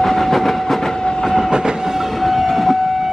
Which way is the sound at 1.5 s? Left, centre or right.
Right.